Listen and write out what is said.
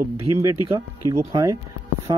भीमबेटका की गुफाएं।